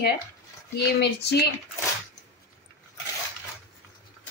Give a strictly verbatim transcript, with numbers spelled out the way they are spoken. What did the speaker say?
है ये मिर्ची।